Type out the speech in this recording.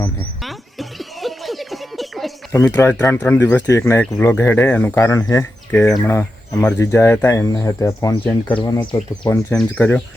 તો મિત્રો, આજ ત્રણ ત્રણ દિવસથી એકના એક વ્લોગ હેડે, એનું કારણ છે કે હમણાં અમારા જીજા આવ્યા હતા, એમને તે ફોન ચેન્જ કરવાનો હતો, તો ફોન ચેન્જ કર્યો.